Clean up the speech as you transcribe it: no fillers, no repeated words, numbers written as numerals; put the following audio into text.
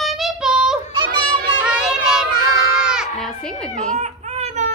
Meeple! Now sing with me.